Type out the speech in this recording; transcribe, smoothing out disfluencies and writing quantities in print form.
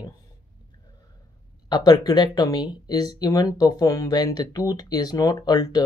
Operculectomy is even performed when the tooth is not